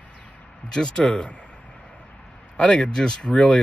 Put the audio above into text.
I think it just really